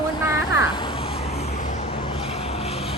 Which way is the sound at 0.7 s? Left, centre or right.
Centre.